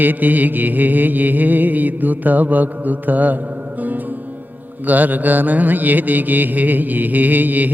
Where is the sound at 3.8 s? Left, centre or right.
Right.